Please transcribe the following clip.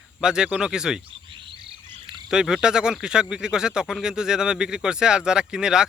বা যে কোনো কিছুই। তো এই ভুট্টা যখন কৃষক বিক্রি করছে তখন কিন্তু যে দামে বিক্রি করছে, আর যারা কিনে রাখছে।